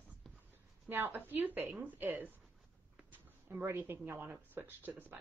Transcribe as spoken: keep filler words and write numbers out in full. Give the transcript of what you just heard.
Now, a few things is, I'm already thinking I want to switch to the sponge.